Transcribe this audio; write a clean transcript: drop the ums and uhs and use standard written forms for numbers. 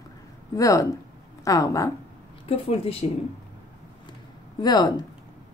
ועוד 4 כפול 90 ועוד.